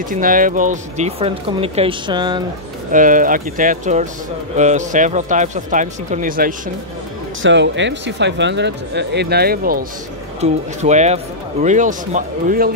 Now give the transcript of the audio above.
It enables different communication architectures, several types of time synchronization. So MC500 enables to have really